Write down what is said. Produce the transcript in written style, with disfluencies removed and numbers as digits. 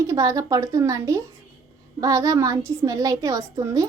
బాగా పడుతుందండి, బాగా మంచి స్మెల్ అయితే వస్తుంది.